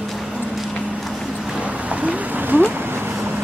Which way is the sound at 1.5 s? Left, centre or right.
Right.